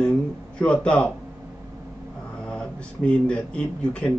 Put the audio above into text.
能做到. This means that if you can.